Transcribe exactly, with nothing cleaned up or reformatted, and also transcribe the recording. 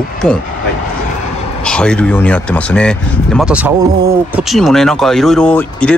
っぽん入るようになってますね。でまた竿のこっちにもね、なんかいろいろ入れ